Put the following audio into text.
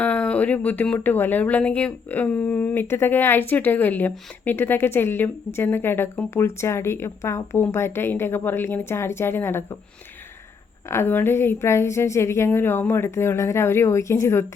ഒരു ബുദ്ധിമുട്ട് പോലെ. ഇവളാണെങ്കിൽ മുറ്റത്തൊക്കെ അഴിച്ചു വിട്ടേക്കുമല്ലയോ, മുറ്റത്തൊക്കെ ചെല്ലും, ചെന്ന് കിടക്കും, പുൽച്ചാടി, പൂമ്പാറ്റ ഇതിന്റെയൊക്കെ പുറകിൽ ഇങ്ങനെ ചാടി ചാടി നടക്കും. അതുകൊണ്ട് ഈ പ്രാവശ്യം ശരിക്കും അങ്ങ് രോമം എടുത്തതേ ഉള്ളൂ. അന്നേരം അവർ ചോദിക്കുകയും ചെയ്തു, ഒത്തിരി.